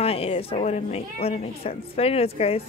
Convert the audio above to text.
I ate it, so it wouldn't make sense. But anyways, guys.